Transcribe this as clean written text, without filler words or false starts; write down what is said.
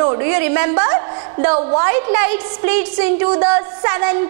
Do you remember? The white light splits into the seven